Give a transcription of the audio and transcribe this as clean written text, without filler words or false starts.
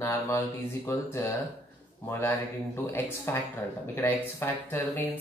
Normality is equal to molarity into X factor అంటాం. ఇక్కడ X factor means